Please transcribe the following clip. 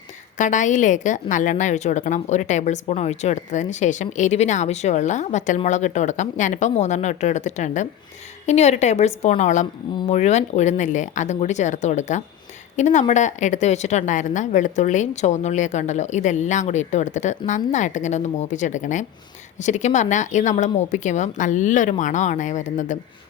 കടായിലേക്ക് നല്ലെണ്ണ ഒഴിച്ചു കൊടുക്കണം. 1 ടേബിൾ സ്പൂൺ ഒഴിച്ചു കൊടുത്തതിന് ശേഷം എരിവിന് ആവശ്യമുള്ള വറ്റൽമുളക് ഇട്ട് കൊടുക്കാം. ഞാനിപ്പോൾ 3 എണ്ണം ഇട്ട് കൊടുത്തിട്ടുണ്ട്. ഇനി 1 ടേബിൾ സ്പൂണോളം മുഴുവൻ ഉഴുന്നില്ലേ, അതും കൂടി ചേർത്ത് കൊടുക്കാം. ഇനി നമ്മുടെ എടുത്ത് വെച്ചിട്ടുണ്ടായിരുന്ന വെളുത്തുള്ളിയും ചുവന്നുള്ളിയൊക്കെ ഉണ്ടല്ലോ, ഇതെല്ലാം കൂടി ഇട്ട് കൊടുത്തിട്ട് നന്നായിട്ട് ഇങ്ങനെ ഒന്ന് മൂപ്പിച്ചെടുക്കണേ. ശരിക്കും പറഞ്ഞാൽ ഇത് നമ്മൾ മൂപ്പിക്കുമ്പം നല്ലൊരു മണമാണ് വരുന്നത്.